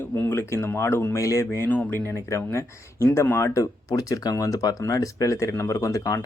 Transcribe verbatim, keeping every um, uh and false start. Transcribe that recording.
உங்களுக்கு இந்த மாடு உண்மையிலேயே வேணும் அப்படின்னு நினைக்கிறவங்க, இந்த மாட்டு பிடிச்சிருக்கவங்க வந்து பார்த்தோம்னா டிஸ்பிளேல தெரியுற நம்பருக்கு வந்து கான்டாக்ட்.